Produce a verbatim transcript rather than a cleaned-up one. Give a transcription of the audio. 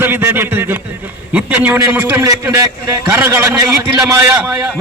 നേടിയിട്ടിരിക്കുന്നത്. Indian union മുസ്ലിം ലീഗിന്റെ കറകളഞ്ഞ ഈറ്റില്ലമായ.